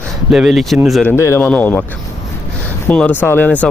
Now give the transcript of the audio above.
Level 2'nin üzerinde elemanı olmak. Bunları sağlayan hesap.